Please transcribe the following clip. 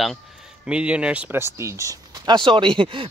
Millionaire's Prestige. Ah, sorry.